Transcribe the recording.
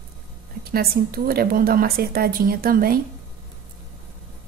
Aqui na cintura é bom dar uma acertadinha também.